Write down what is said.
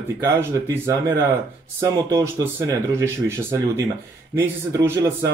Ti kaže da ti zamera samo to što se ne družiš više sa ljudima. Nisi se družila sa